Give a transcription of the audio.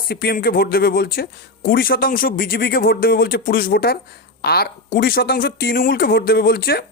সিপিএমকে vote দেবে বলছে, 20% বিজেপিকে ভোট দেবে বলছে পুরুষ ভোটার, আর 20% তৃণমূলকে ভোট দেবে বলছে।